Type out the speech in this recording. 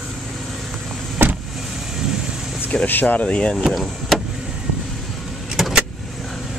Let's get a shot of the engine.